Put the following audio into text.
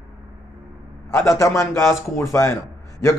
A dat a man go a school for, yuh know. Yuh